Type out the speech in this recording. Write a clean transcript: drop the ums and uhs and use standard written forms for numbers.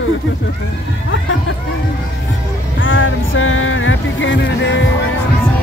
Adamson, happy Canada Day.